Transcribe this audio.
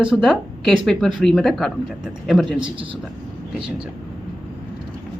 सुद्धा केस पेपर फ्रीमध्ये काढून जातात, एमर्जन्सीचं सुद्धा पेशंटचं.